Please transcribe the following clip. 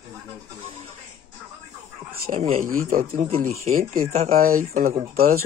Sea mi ayito, está inteligente, está acá ahí con la computadora.